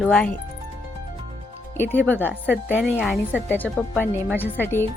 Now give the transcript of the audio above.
आहे. इथे बघा, सत्याने आणि सत्याच्या पप्पांनी माझ्यासाठी एक.